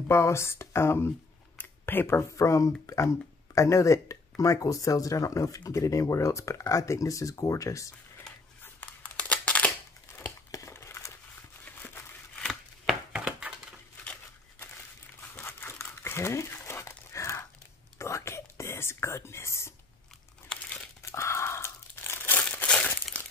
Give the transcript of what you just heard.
Embossed paper from, I know that Michaels sells it. I don't know if you can get it anywhere else, but I think this is gorgeous. Okay. Look at this goodness. Ah.